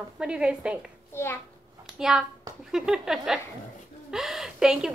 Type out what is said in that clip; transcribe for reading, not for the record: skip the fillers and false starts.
What do you guys think? Yeah. Yeah. Thank you.